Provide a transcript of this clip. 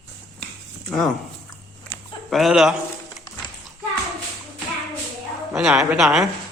อ้าว ไปแล้วเหรอ ใช่ ไปไหนไปไหน?